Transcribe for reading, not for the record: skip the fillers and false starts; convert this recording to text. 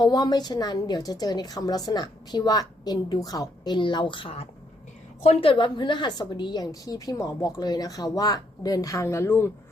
ราะว่าไม่ฉะนั้นเดี๋ยวจะเจอในคำลักษณะที่ว่าเอ็นดูเขาเอ็นเราขาด คนเกิดวันพฤหัสบดีอย่างที่พี่หมอบอกเลยนะคะว่าเดินทางนะลุง